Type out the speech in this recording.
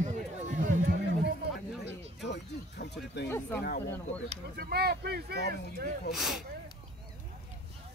So you just come to the thing and I walk up there. Call me when you get close.